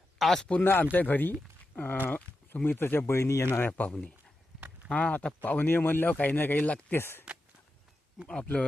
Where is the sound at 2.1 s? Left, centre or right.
Left.